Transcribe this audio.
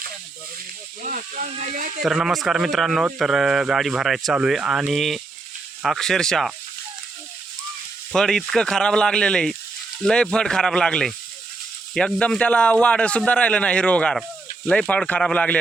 तर नमस्कार मित्रांनो, तर गाडी भरायची चालू आहे आणि अक्षरशः फळ इतकं खराब लागलेलं आहे, लय फळ खराब लागले एकदम, त्याला वाढसुद्धा राहिलं नाही, हिरवगार, लय फळ खराब लागले.